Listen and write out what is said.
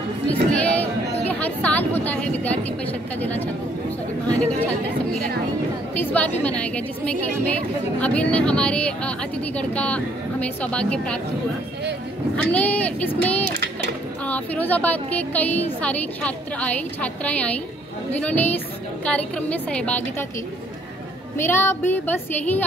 इसलिए क्योंकि हर साल होता है विद्यार्थी परिषद का जिला छात्र, सॉरी, महानगर छात्र सम्मेलन, तो इस बार भी मनाया गया, जिसमें कि हमें अभिन्न हमारे अतिथिगण का हमें सौभाग्य प्राप्त हुआ। हमने इसमें फिरोज़ाबाद के कई सारे छात्र आए, छात्राएं आई, जिन्होंने इस कार्यक्रम में सहभागिता की। मेरा भी बस यही।